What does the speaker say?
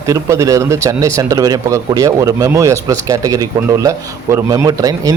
திருப்பதியிலிருந்து Chennai central வரையும் போகக்கூடிய ஒரு MEMU express category கொண்டுள்ள ஒரு மெமு ட்ரெயின்.